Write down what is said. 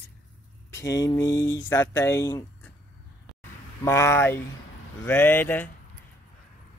Pennies, I think. My red.